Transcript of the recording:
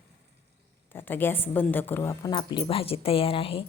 तर आता गॅस बंद करू आपण. आपली भाजी तयार आहे.